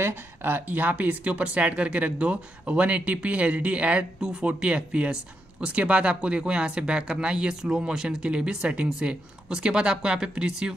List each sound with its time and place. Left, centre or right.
0.0 s speech: right; by 10.7 s centre